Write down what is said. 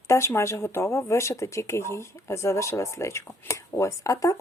Теж майже готова, вишити тільки їй залишилось личко. Ось, а так.